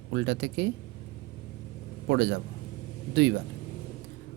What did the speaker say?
উল্টা থেকে পড়ে যাব দুইবার।